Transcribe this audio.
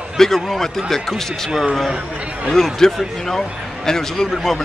Bigger room, I think the acoustics were a little different, you know, and it was a little bit more of an